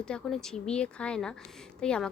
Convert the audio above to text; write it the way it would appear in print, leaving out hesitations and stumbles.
তো এখনও চিবিয়ে খায় না, তাই আমাকে।